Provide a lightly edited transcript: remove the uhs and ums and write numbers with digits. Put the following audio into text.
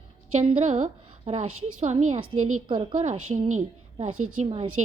चंद्र राशी स्वामी असलेली कर्क राशीची माणसे.